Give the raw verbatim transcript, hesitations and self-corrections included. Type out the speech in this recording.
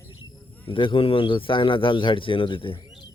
দেখুন বন্ধু, চায়না জাল ঝাড়ছে নদীতে।